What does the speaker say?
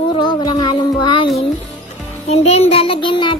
Puro, walang halong buhangin. And then, lalagyan natin.